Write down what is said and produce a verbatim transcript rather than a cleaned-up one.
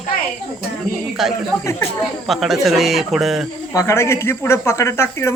काय करते? पकडा सगळे पुढं. पकडा घेतली पुढे, पकडा टाक तिकडे.